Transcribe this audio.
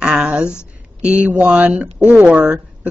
as E1 or the